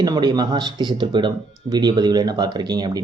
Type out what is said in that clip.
நம்முடைய மகாசக்தி சித்தர்பீடம் வீடியோ பதிவில் என்ன பார்க்குறீங்க?